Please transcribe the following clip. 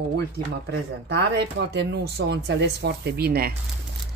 O ultimă prezentare, poate nu s-o înțeles foarte bine.